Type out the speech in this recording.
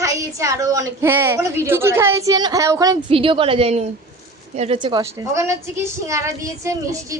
খাইয়েছে আরো অনেক। হ্যাঁ, কি কি খাইয়েছে? হ্যাঁ, ওখানে ভিডিও করা যায়নি, এটা হচ্ছে কষ্টের। ওখানে হচ্ছে কি সিঙ্গারা দিয়েছে, মিষ্টি।